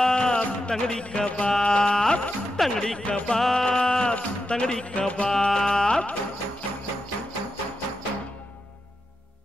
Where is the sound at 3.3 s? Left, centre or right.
Centre.